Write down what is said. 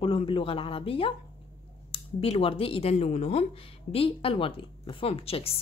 نقولهم باللغة العربية بالوردي، إذا نلونوهم بالوردي، مفهوم؟ Checks.